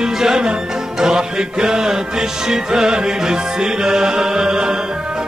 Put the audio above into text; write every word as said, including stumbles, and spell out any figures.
الجنى، ضاحكات الشفاه للسلاح.